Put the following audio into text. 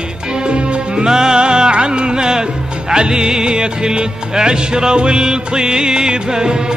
ما عنت عليك العشرة والطيبة.